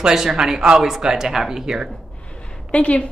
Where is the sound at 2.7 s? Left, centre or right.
Left.